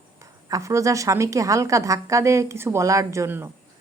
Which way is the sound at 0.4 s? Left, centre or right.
Right.